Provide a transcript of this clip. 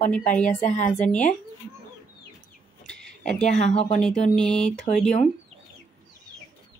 কণী পাৰি আছে হাঁহজনীয়ে। এতিয়া হাঁহৰ কণীটো নি থৈ দিওঁ।